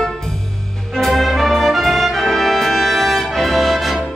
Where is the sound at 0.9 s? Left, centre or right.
Centre.